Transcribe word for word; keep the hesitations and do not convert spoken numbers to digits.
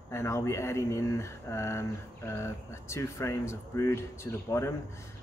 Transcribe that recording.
And I'll be adding in um, uh, two frames of brood to the bottom.